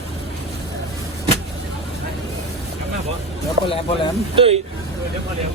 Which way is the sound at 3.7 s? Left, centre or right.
Centre.